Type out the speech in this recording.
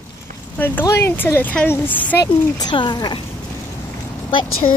We're going to the town centre, which is